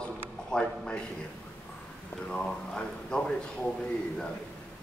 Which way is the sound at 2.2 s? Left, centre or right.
Centre.